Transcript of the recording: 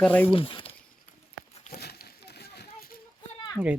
Karay bon. Okay.